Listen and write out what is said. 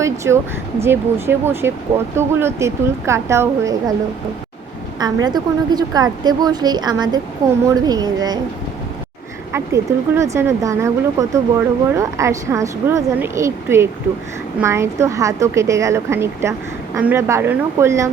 যে বসে বসে কতগুলো তেঁতুল কাটাও হয়ে গেল। আমরা তো কোনো কিছু কাটতে বসলেই আমাদের কোমর ভেঙে যায়। আর তেঁতুলগুলো যেন দানাগুলো কত বড় বড় আর শাঁসগুলো যেন একটু একটু। মায়ের তো হাতও কেটে গেল খানিকটা। আমরা বারণও করলাম।